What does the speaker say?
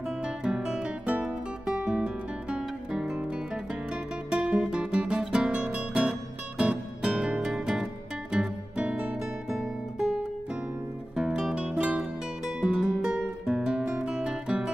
(no speech)